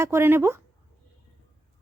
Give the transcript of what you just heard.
করে নেব।